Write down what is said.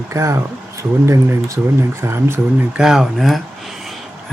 9 011 013 019 นะ